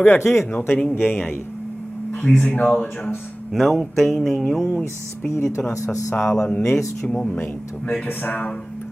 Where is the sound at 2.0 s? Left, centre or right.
Left.